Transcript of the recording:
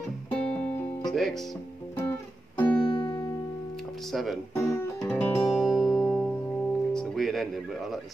6, up to 7. It's a weird ending, but I like the